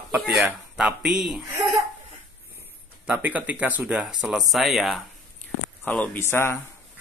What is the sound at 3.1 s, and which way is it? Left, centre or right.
Speech, centre.